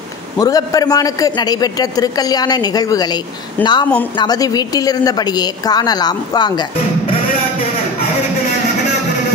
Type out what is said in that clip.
முருகப்பெருமானுக்கு நடைபெற்ற திருக்கல்யாண நிகழ்வுகளை நாமும் நமது வீட்டிலிருந்தபடியே காணலாம் வாங்க.